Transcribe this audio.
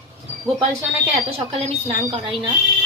গোপাল সোনাকে এত সকালে আমি স্নান করাই না।